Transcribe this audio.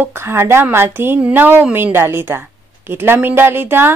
ખાડામાંથી 9 મીંડા લીધા. કેટલા મીંડા લીધા?